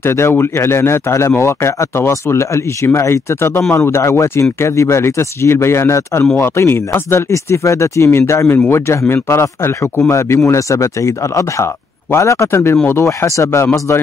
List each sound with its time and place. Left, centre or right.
0.0 s speech: left